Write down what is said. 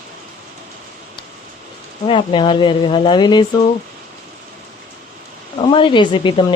હવે આપણે હળવે હળવે હલાવી લઈશું. અમારી રેસીપી તમને